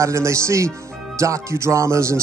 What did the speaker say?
It and they see docudramas and